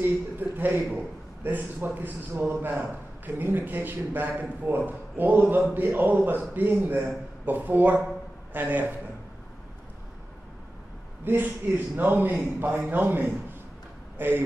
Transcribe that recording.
Seat at the table. This is what this is all about. Communication back and forth. All of us being there before and after. This is by no means, a